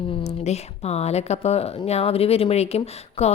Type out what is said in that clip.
ദേ പാലൊക്കെ അപ്പോൾ ഞാൻ അവർ വരുമ്പോഴേക്കും.